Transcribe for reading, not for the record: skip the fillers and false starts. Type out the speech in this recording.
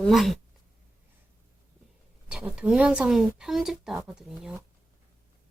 제가 동영상 편집도 하거든요.